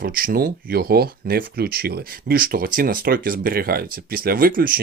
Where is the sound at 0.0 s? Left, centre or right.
Right.